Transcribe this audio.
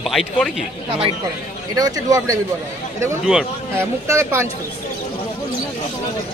Byte করে কি? না, বাইট করে না। এটা হচ্ছে ডুয়ার্ফ র্যাবিট বলা হয়। দেখুন। ডুয়ার্ফ। হ্যাঁ, মুখটা হবে পাঁচ পিস।